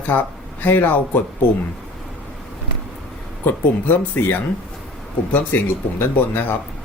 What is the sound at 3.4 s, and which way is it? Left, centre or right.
Speech, left.